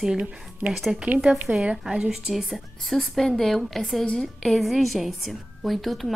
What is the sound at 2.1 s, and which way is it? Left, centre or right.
Speech, centre.